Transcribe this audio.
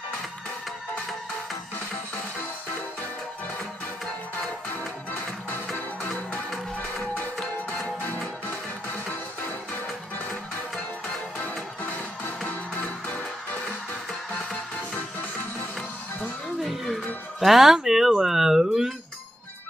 Pamela.